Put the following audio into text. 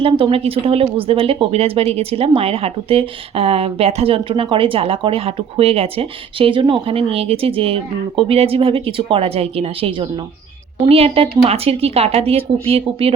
তোমরা কিছুটা হলেও বুঝতে পারলে কবিরাজ বাড়ি গেছিলাম। মায়ের হাঁটুতে ব্যথা যন্ত্রণা করে, জ্বালা করে, হাঁটু ক্ষয়ে গেছে, সেই জন্য ওখানে নিয়ে গেছি যে কবিরাজিভাবে কিছু করা যায় কিনা সেই জন্য। উনি একটা মাছের কি কাঁটা দিয়ে কুপিয়ে কুপিয়ে।